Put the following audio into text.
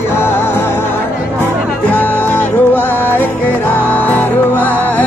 प्यार हुआ इकरार हुआ।